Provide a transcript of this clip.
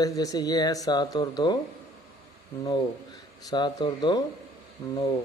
जैसे ये है 7 और 2 9, 7 और 2 9।